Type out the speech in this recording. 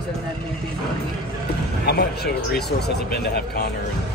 And then maybe Marie. How much of a resource has it been to have Connor and